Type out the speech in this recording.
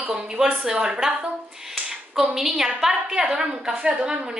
Con mi bolso debajo del brazo, con mi niña al parque, a tomarme un café, a tomarme un